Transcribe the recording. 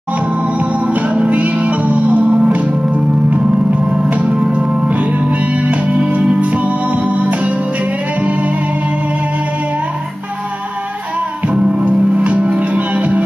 All the people living for today.